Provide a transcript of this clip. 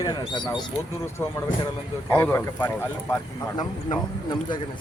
Sir, ನಾವು ಬೂದನೂರು ಉತ್ಸವ ಮಾಡ್ಬೇಕಾದ್ರೆ ಅಲ್ಲೊಂದು ಕೆರೆ ಪಕ್ಕ ಅಲ್ಲಿ ಪಾರ್ಕಿಂಗ್. ನಮ್ಮ ಜಾಗನೇ.